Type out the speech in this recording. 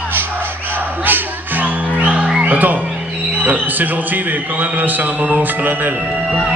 Attends, c'est gentil, mais quand même là c'est un moment solennel.